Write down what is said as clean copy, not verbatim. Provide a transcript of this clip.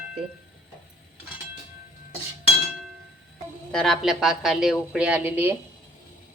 तर आपल्या पाकाले उकळी आलेली आहे.